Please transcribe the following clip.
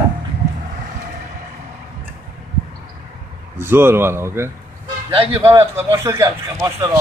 Zo'r mana aka. Yangi faoliyatlar boshlangan chiqqan boshlar.